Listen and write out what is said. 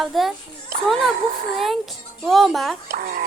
Sonra bu Frank Roma.